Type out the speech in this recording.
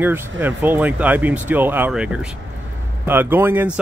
And full-length I-beam steel outriggers. Going inside.